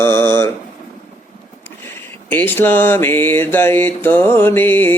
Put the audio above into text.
ইসলামের দায়িত্ব।